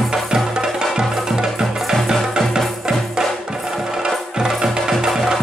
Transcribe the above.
(no speech)